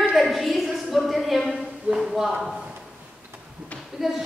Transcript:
That Jesus looked at him with love. Because